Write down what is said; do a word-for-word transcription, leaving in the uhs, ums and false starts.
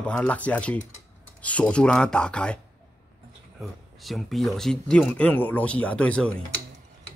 把它拉下去，锁住，让它打开。好，先比螺丝，你用你用螺丝牙对手呢？